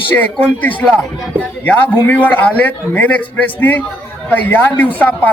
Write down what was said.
1929ला या भूमीवर आलेत मेल एक्सप्रेसनी, तर या दिवसापासून.